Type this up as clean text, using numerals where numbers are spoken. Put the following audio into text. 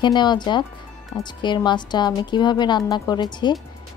নেওয়া যাক আজকের মাছটা আমি কিভাবে রান্না করেছি।